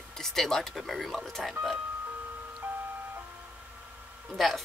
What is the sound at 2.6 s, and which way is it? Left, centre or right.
Ice cream truck, right.